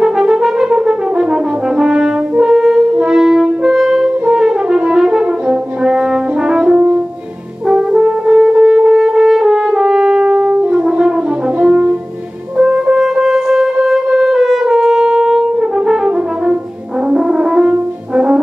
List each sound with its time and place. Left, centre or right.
0.0 s brass instrument: centre
2.9 s french horn: centre
11.6 s brass instrument: centre
12.5 s music: centre
15.9 s brass instrument: centre
17.1 s french horn: centre